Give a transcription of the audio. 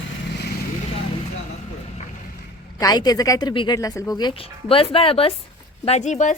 काय त्याचं काहीतरी बिघडलं असेल, बघूया की. बस बाळा बस, बाजी बस.